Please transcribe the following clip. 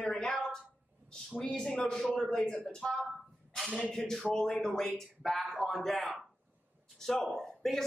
Out, squeezing those shoulder blades at the top, and then controlling the weight back on down. So, biggest